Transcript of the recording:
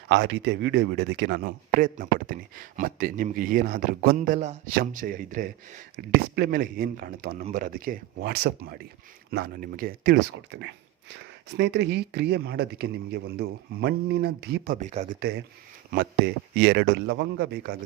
ಆ ರೀತಿಯ ವಿಡಿಯೋ ಬಿಡೋದಕ್ಕೆ ನಾನು ಪ್ರಯತ್ನ ಪಡ್ತೀನಿ. ಮತ್ತು ನಿಮಗೆ ಏನಾದರೂ ಗೊಂದಲ ಸಂಶಯ ಇದ್ದರೆ ಡಿಸ್ಪ್ಲೇ ಮೇಲೆ ಏನು ಕಾಣುತ್ತೋ ಆ ನಂಬರ್ ಅದಕ್ಕೆ ವಾಟ್ಸಪ್ ಮಾಡಿ, ನಾನು ನಿಮಗೆ ತಿಳಿಸ್ಕೊಡ್ತೇನೆ. ಸ್ನೇಹಿತರೆ, ಈ ಕ್ರಿಯೆ ಮಾಡೋದಕ್ಕೆ ನಿಮಗೆ ಒಂದು ಮಣ್ಣಿನ ದೀಪ ಬೇಕಾಗುತ್ತೆ, ಮತ್ತು 2 ಲವಂಗ ಬೇಕಾಗುತ್ತೆ.